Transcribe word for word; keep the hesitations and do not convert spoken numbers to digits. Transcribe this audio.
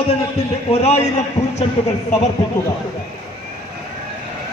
ത്തിന്റെ ഒരായിരം പൂച്ചെണ്ടുകൾ സമർപ്പിക്കുക.